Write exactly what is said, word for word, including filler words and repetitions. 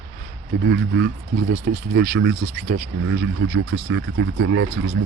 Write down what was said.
To byliby, kurwa, sto, sto dwadzieścia miejsc za sprzedażką, nie? Jeżeli chodzi o kwestię jakiejkolwiek korelacji, rozmowy.